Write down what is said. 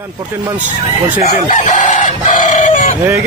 14 months, 1.7. Eh,